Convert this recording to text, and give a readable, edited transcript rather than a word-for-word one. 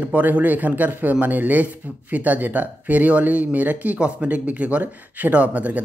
এরপরে হলো এখানকার মানে লেস ফিতা, যেটা ফেরিওয়ালি মেয়েরা কি কসমেটিক বিক্রি করে সেটাও আপনাদেরকে।